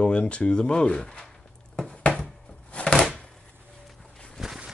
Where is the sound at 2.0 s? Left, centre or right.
Left.